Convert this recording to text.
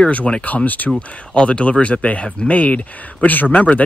When it comes to all the deliveries that they have made. But just remember that.